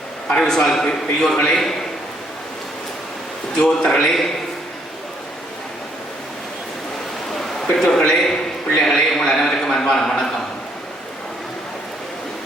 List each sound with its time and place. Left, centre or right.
0.3 s a man's voice: centre
3.6 s a man's voice: centre
7.3 s a sound: centre